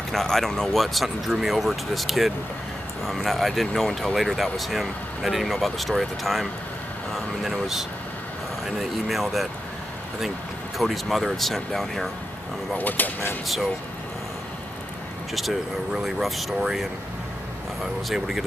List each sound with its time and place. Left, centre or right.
0.1 s speech: centre
10.8 s speech: centre
12.7 s speech: left
15.9 s speech: centre